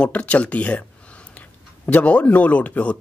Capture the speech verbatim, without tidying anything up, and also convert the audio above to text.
Motor चलती है जब वो नो लोड पे होती।